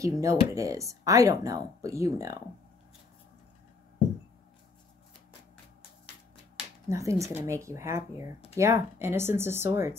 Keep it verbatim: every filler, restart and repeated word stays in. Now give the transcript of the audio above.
You know what it is. I don't know, but you know. Nothing's gonna make you happier. Yeah, Innocence of Swords.